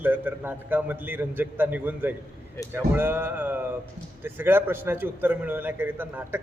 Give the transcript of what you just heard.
तर नाटकामधली रंजकता निघून जाईल. त्यामुळं ते सगळ्या प्रश्नाची उत्तरं मिळवण्याकरिता नाटक.